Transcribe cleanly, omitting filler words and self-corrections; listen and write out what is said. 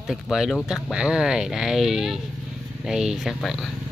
Tuyệt vời luôn các bạn ơi. Đây, đây các bạn.